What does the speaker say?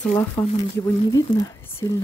Целлофаном его не видно сильно.